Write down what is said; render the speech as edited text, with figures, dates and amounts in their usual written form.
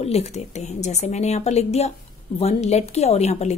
लिख देते हैं। जैसे मैंने यहाँ पर लिख दिया 1 लेट किया और यहाँ पर लिख।